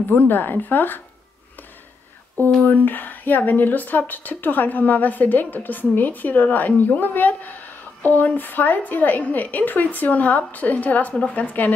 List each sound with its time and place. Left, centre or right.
0.1 s speech: left
2.6 s speech: left